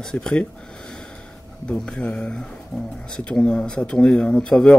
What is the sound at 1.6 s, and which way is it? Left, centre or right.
Speech, centre.